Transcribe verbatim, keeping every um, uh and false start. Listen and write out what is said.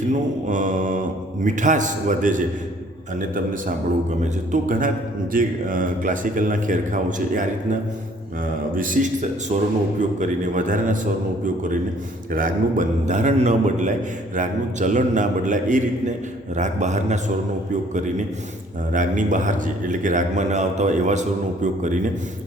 નું મીઠાશ વધે છે અને તમને સાંભળવું ગમે છે. તો ઘણા જે ક્લાસિકલના ખેરખાઓ છે એ આ રીતના વિશિષ્ટ સ્વરોનો ઉપયોગ કરીને, વધારાના સ્વરનો ઉપયોગ કરીને રાગનું બંધારણ ન બદલાય, રાગનું ચલણ ના બદલાય એ રીતને રાગ બહારના સ્વરનો ઉપયોગ કરીને, રાગની બહાર જે એટલે કે રાગમાં ન આવતા હોય એવા સ્વરનો ઉપયોગ કરીને.